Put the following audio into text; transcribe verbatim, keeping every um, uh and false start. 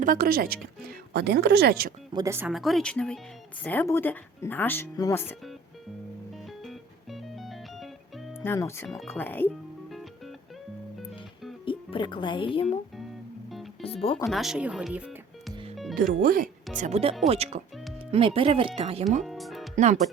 Два кружечки. Один кружечок буде саме коричневий, це буде наш носик. Наносимо клей і приклеюємо з боку нашої голівки. Друге це буде очко. Ми перевертаємо, нам потрібно.